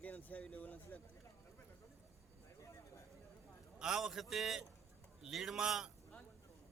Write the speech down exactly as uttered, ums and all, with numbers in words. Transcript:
નથી આવી એવું નથી લાગતું? આ વખતે લીડમાં.